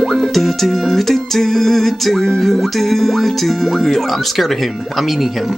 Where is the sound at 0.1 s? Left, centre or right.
Centre.